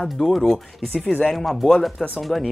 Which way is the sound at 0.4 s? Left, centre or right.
Centre.